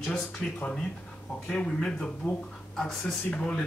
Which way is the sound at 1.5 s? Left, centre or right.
Centre.